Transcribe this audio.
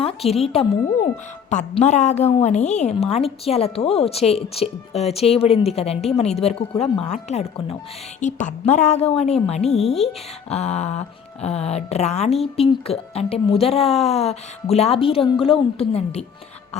కిరీటము పద్మరాగం అనే మాణిక్యాలతో చేయబడింది కదండి. మనం ఇదివరకు కూడా మాట్లాడుకున్నాం. ఈ పద్మరాగం అనే మణి రాణి పింక్ అంటే ముదర గులాబీ రంగులో ఉంటుందండి.